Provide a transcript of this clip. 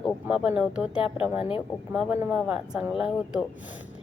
उपमा बनवतो त्याप्रमाणे उपमा बनवावा, चांगला होतो.